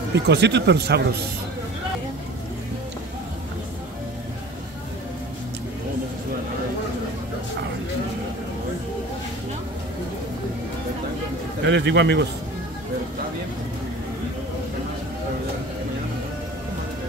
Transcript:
Picositos pero sabrosos. Ya les digo, amigos.